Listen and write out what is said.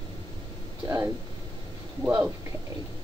Times 12K.